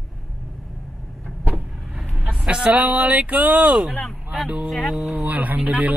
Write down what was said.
Assalamualaikum. Aduh, alhamdulillah.